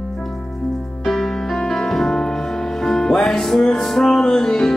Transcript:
Wise words from an